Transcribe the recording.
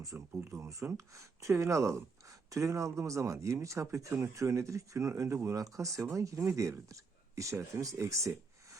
Bulduğumuzun türevini alalım. Türevini aldığımız zaman 20 çarpı Q'nun türevi nedir? Q'nun önünde bulunan katsayı olan 20 değeridir. İşaretimiz eksi.